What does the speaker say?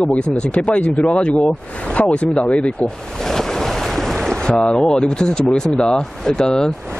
보겠습니다. 지금 갯바위 지금 들어와가지고 하고 있습니다. 웨이드 있고. 자, 농어가 어디 붙었을지 모르겠습니다. 일단은.